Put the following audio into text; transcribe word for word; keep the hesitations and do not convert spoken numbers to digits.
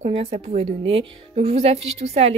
Combien ça pouvait donner. Donc je vous affiche tout ça à